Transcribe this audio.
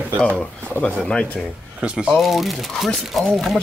Oh, I thought I said 19. Christmas. Oh, these are Christmas. Oh, how much?